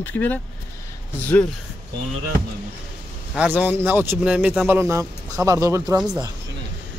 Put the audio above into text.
Bera. Zo'r. Qonli родной. Har zamon ochib bunday metan ballondan xabardor bo'lib turamizda. Shuni.